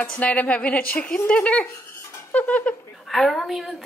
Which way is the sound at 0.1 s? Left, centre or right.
Left.